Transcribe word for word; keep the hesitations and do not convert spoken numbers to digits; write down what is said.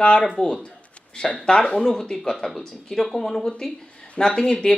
বোধ, তার অনুভূতির কথা বলছেন। কিরকম অনুভূতি? না, তিনি দেব।